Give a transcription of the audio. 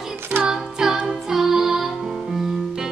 Can talk, talk, talk.